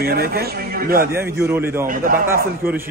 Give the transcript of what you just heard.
Ekan. Ularni ham videorolik davomida batafsil ko'rish.